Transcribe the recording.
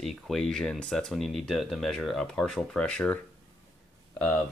Equations. That's when you need to measure a partial pressure of